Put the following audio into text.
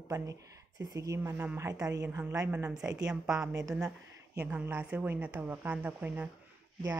ꯁꯤꯁꯤꯒꯤ ꯃꯅꯝ ꯍꯥꯏꯇꯥꯔꯦ, ꯌꯥꯏꯉꯪꯂꯥꯏ ꯃꯅꯝꯁꯦ ꯑꯩꯗꯤ ꯌꯥꯝ ꯄꯥꯝꯃꯦ꯫ ꯑꯗꯨꯅ ꯌꯥꯏꯉꯪꯂꯥꯁꯦ ꯑꯣꯏꯅ ꯇꯧꯔꯀꯥꯟꯗ ꯑꯩꯈꯣꯏꯅ꯫